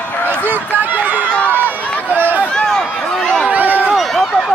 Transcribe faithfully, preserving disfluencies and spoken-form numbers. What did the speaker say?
Vas-y, tac, vas-y.